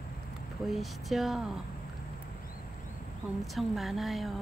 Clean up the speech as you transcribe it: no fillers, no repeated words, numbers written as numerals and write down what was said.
보이시죠? 엄청 많아요.